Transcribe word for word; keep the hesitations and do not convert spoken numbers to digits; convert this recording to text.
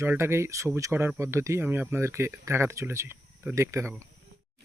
জলটাকেই সবুজ করার পদ্ধতি আমি আপনাদেরকে দেখাতে চলেছি, তো দেখতে থাকুন।